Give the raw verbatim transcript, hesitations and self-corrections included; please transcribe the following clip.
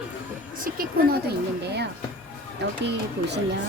식기 코너도 있는데요. 여기 보시면.